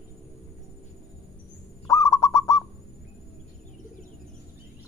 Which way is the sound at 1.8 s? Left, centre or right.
Centre.